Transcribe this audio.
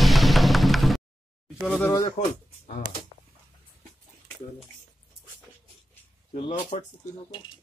पीछे वाला दरवाजा खोल। हाँ। चलो। चलो फट से तीनों को।